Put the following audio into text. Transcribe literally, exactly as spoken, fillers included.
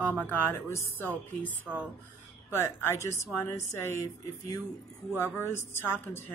Oh my God, it was so peaceful. But I just want to say, if, if you, whoever is talking to him,